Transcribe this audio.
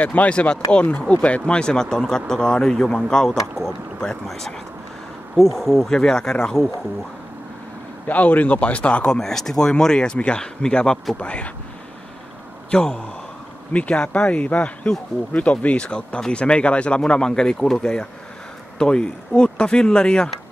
Maisemat on, upeat maisemat on, kattokaa nyt juman kautta, kun on upeat maisemat. Huhhuh, ja vielä kerran huhhuh. Ja aurinko paistaa komeasti, voi morjes mikä vappupäivä. Joo, mikä päivä, juhuu, nyt on 5/5 ja meikäläisellä munamankeli kulkee ja toi uutta fillaria.